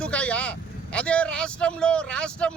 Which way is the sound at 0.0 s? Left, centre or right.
Centre.